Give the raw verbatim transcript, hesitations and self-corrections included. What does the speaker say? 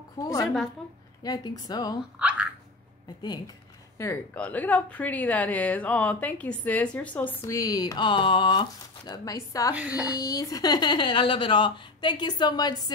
Cool. Is it a bath bomb? Yeah, I think so. I think. Here you go. Look at how pretty that is. Oh, thank you, sis. You're so sweet. Oh, love my softies. I love it all. Thank you so much, sis.